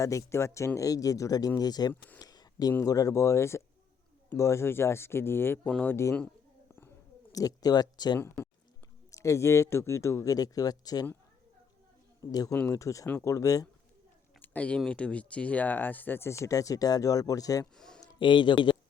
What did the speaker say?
দেখতে পাচ্ছেন এই যে দুটো ডিম দিয়েছে, ডিম গোড়ার বয়স হয়েছে আজকে দিয়ে 15 দিন। দেখতে পাচ্ছেন এই যে টুকি টুকিকে দেখতে পাচ্ছেন। দেখুন মিঠু স্নান করবে। এই যে মিঠু ভিজছে, আস্তে আস্তে সেটা সেটা জল পড়ছে। এই।